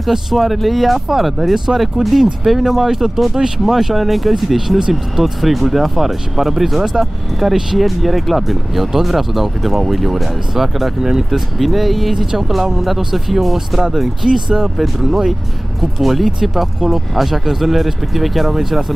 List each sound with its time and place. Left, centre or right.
0.3 s speech: centre
3.3 s speech: right
3.6 s speech: centre
14.3 s speech: right
15.0 s speech: centre